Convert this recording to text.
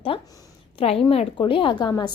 Fry ಮಾಡ್ಕೊಳ್ಳಿ. ಆಗ.